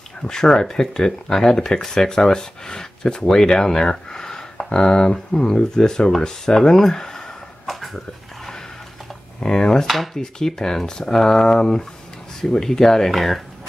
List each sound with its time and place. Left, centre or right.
0.3 s speech: centre
7.6 s a sound: centre
9.4 s speech: centre